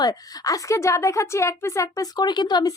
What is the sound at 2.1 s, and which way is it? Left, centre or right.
Speech, left.